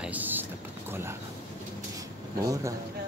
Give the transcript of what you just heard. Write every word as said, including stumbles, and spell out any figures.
Guys, dapat cola. Murah.